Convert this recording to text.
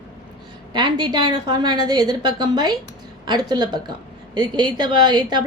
Tan தீட்டாவோட formula என்னது? எதிர்பக்கம் by அடுத்துள்ள பக்கம். இதுக்கு எய்த்தாப்புல.